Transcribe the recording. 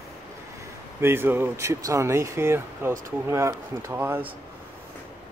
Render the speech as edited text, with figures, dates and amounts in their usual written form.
These are little chips underneath here that I was talking about from the tyres.